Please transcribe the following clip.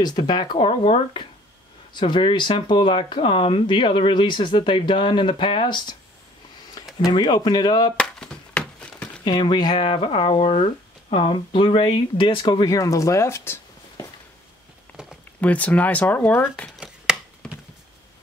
Is the back artwork. So very simple, like the other releases that they've done in the past. And then we open it up and we have our Blu-ray disc over here on the left with some nice artwork.